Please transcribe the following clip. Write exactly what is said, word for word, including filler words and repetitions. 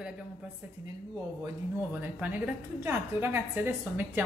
Li abbiamo passati nell'uovo e di nuovo nel pane grattugiato. Ragazzi, adesso mettiamo